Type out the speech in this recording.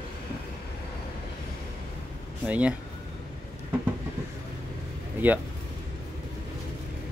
Đấy nha. Được chưa?